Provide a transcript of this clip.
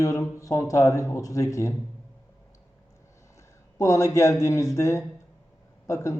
Son tarih 30 Ekim. Bu alana geldiğimizde bakın.